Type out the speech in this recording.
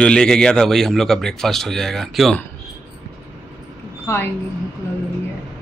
जो लेके गया था वही हम लोग का ब्रेकफास्ट हो जाएगा। क्यों? खाएंगे, भूख लग रही है।